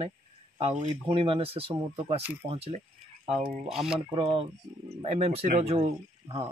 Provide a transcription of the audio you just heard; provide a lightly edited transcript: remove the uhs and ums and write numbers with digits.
ଆଉ ଏଇ ଭଉଣୀମାନେ ଶେଷ ମୁହୂର୍ତ୍ତକୁ ଆସିକି ପହଞ୍ଚିଲେ। ଆଉ ଆମମାନଙ୍କର ଏମ୍ଏମ୍ସିର ଯେଉଁ ହଁ।